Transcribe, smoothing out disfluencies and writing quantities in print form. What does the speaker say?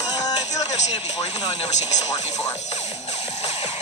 I feel like I've seen it before, even though I've never seen the sport before.